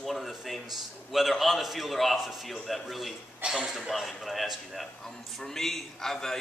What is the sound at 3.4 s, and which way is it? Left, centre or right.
Speech, centre.